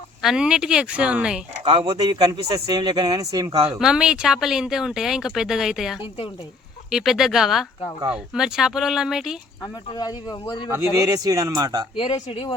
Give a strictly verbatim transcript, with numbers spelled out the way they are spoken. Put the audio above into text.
అన్నిటికీ ఎగ్సే ఉన్నాయి. కాకపోతే ఇవి కనిపిస్తే సేమ్ లెక్కనే కానీ సేమ్ కాదు. మమ్మీ, ఈ చేపలు ఇంతే ఉంటాయా, ఇంకా పెద్దగా అవుతాయా? ఇంతే ఉంటాయి. ఇవి పెద్దగా కావా? కావు. మరి చేపల వాళ్ళు అమ్మేటి? అమ్మేట అది వదిలి అవి వేరే సీడ్ అన్నమాట. ఏరే సిడి.